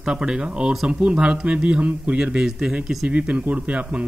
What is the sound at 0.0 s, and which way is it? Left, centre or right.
A man's voice, centre.